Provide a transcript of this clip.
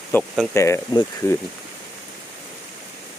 ตกตั้งแต่เมื่อคืน